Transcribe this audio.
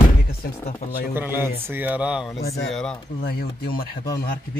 بك السي مصطفى، الله شكرا على هذه السيارة وعلى الزيارة. الله يودي ومرحبا ونهار كبير.